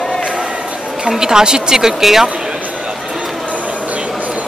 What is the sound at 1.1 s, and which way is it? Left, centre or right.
Speech, right.